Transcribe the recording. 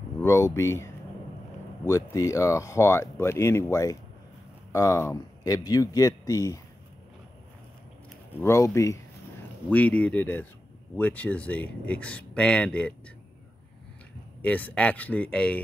Ryobi with the heart. But anyway, if you get the Ryobi Weed Eater, which is a expanded, it's actually a